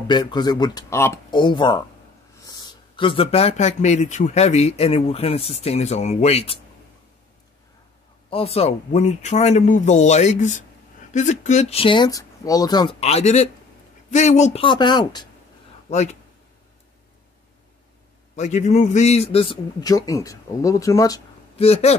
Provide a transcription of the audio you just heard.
bit because it would top over. Because the backpack made it too heavy and it couldn't sustain its own weight. Also, when you're trying to move the legs, there's a good chance, all the times I did it, they will pop out. Like if you move this joint a little too much, the hip.